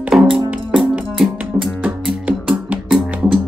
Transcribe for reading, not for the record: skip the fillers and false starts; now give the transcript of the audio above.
(no speech)